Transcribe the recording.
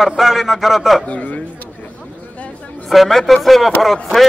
Квартали на града. Вземете се в ръце.